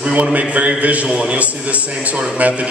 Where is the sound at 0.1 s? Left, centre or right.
Right.